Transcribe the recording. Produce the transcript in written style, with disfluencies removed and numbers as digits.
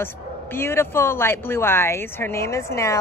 Beautiful light blue eyes. Her name is Nell.